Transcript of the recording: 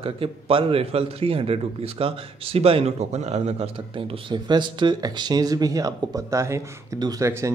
करके पर referral 300 rupees का Shiba Inu token earn कर सकते हैं। तो सेफेस्ट एक्सचेंज भी है, आपको पता है कि दूसरे एक्सचेंज।